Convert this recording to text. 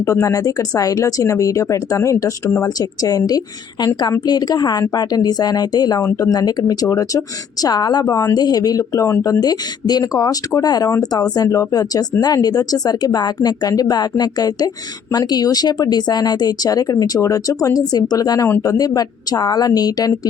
ఉంటుంది అనేది ఇక్కడ సైడ్లో చిన్న వీడియో పెడతాను, ఇంట్రెస్ట్ ఉన్న వాళ్ళు చెక్ చేయండి. అండ్ కంప్లీట్గా hand pattern design అయితే ఇలా ఉంటుందండి. ఇక్కడ మీరు చూడొచ్చు, చాలా బాగుంది, హెవీ లుక్లో ఉంటుంది. దీని కాస్ట్ కూడా అరౌండ్ 1000 లోపే వచ్చేస్తుంది. అండ్ ఇది వచ్చేసరికి బ్యాక్ నెక్ అండి. బ్యాక్ నెక్ అయితే మనకి U shape design అయితే ఇచ్చారు. ఇక్కడ మీరు చూడొచ్చు, కొంచెం సింపుల్గానే ఉంటుంది, బట్ చాలా నీట్ అండ్.